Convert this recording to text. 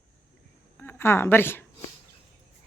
ಹಾಂ, ಬರ್ರಿ.